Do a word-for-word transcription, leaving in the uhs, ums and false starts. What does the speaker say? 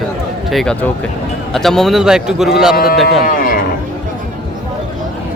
ঠিক আছে, ওকে। আচ্ছা মমিনুল ভাই, একটু গরুগুলো আমাদের দেখান।